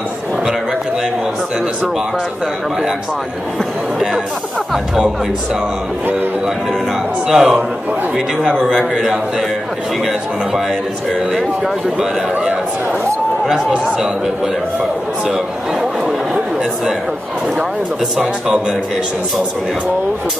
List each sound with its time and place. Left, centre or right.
7.2 s speech: centre
8.7 s speech: centre
11.3 s speech: centre
13.5 s speech: centre
18.1 s speech: right